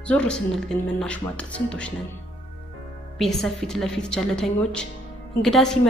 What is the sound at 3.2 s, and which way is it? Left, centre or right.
A woman's voice, centre.